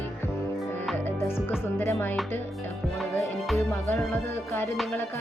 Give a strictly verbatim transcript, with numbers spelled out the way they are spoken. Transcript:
എന്താ സുഖസുന്ദരമായിട്ട് പോകുന്നത്. എനിക്കൊരു മകനുള്ളത് കാര്യം നിങ്ങളൊക്കെ.